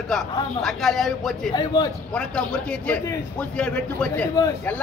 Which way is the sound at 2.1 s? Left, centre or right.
Centre.